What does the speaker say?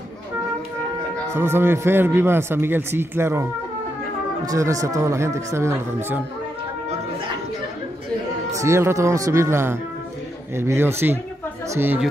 Saludos a mi Fer, viva San Miguel, sí, claro. Muchas gracias a toda la gente que está viendo la transmisión. Sí, al rato vamos a subir el video, sí. Sí, en YouTube.